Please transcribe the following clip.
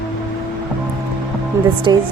The stage.